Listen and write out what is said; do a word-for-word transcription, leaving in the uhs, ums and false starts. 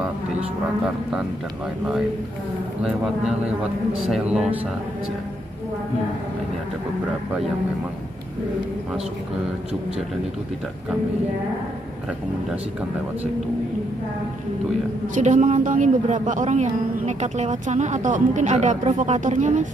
Pati, Surakarta, dan lain-lain. Lewatnya lewat Selo saja. Hmm. Nah, ini ada beberapa yang memang masuk ke Jogja dan itu tidak kami rekomendasikan lewat situ. Itu ya. Sudah mengantongi beberapa orang yang nekat lewat sana atau mungkin ada provokatornya, Mas?